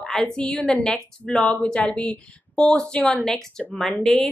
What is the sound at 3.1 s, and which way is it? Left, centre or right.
A woman's voice, centre.